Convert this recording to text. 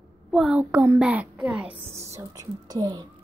Welcome back, guys. So today,